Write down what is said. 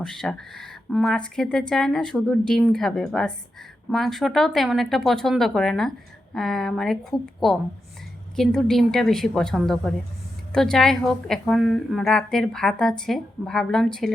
সমস্যা, মাছ খেতে চায় না, শুধু ডিম খাবে বাস। মাংসটাও তেমন একটা পছন্দ করে না, মানে খুব কম, কিন্তু ডিমটা বেশি পছন্দ করে। তো যাই হোক, এখন রাতের ভাত আছে, ভাবলাম ছেলে।